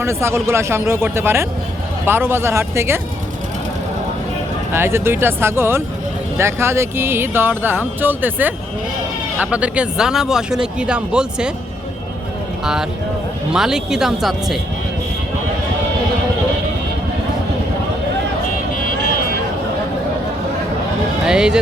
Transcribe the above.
ছাগলগুলো সংগ্রহ করতে পারেন বারো বাজার হাট থেকে। এই যে দুইটা ছাগল দেখা দেখি দরদাম চলতেছে, আপনাদেরকে জানাবো আসলে কি দাম বলছে আর মালিক কি দাম চাচ্ছে। এই যে।